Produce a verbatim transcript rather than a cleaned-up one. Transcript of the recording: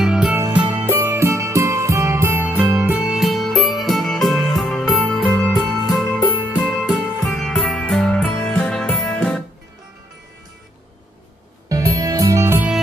(no speech)